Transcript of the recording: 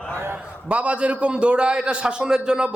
বাবা যেরকম দৌড়ায় এটা শাসনের জন্য।